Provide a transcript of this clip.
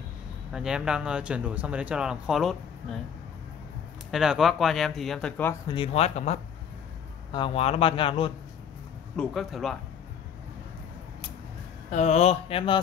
Nhà em đang chuyển đổi sang bên đấy cho nó làm kho lốt. Đấy. Nên là các bác qua nhà em thì em thật các bác nhìn hoa hết cả mắt, hàng hóa nó bạt ngàn luôn, đủ các thể loại. Em.